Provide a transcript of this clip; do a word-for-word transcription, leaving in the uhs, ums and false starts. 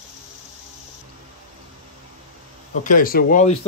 Okay, so while these